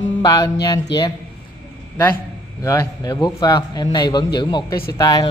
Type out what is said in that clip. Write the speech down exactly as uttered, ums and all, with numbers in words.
ba inch nha anh chị em. Đây, rồi để vuốt vào, em này vẫn giữ một cái style.